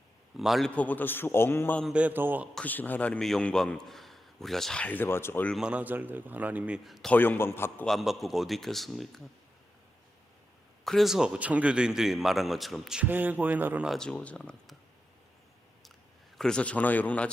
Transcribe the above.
만리포보다 수억만 배 더 크신 하나님의 영광, 우리가 잘 돼봤죠. 얼마나 잘 되고 하나님이 더 영광 받고 안 받고 어디 있겠습니까? 그래서 청교도인들이 말한 것처럼 최고의 날은 아직 오지 않았다. 그래서 저나 여러분 아직